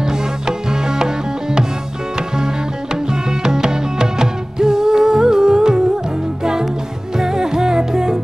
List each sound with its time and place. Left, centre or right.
0.0 s music: right
7.2 s music: centre